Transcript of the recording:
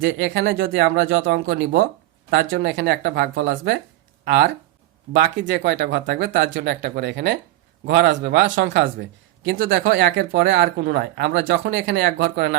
যে এখানে যদি আমরা যত অঙ্ক নিব তার জন্য এখানে একটা ভাগফল আসবে, আর বাকি যে কয়টা ঘর থাকবে তার জন্য একটা করে এখানে ঘর আসবে বা সংখ্যা আসবে। কিন্তু দেখো একের পরে আর কোনো নাই। আমরা যখন এখানে এক ঘর করে।